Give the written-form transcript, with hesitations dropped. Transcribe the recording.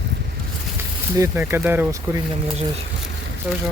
Дивіться, яке дерево з корінням лежить. Це вже.